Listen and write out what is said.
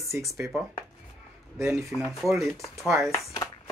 A6 paper. Then if you unfold it twice,